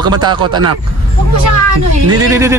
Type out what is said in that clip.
Huwag ka matakot, anak. Huwag mo siyang ano eh. Hindi.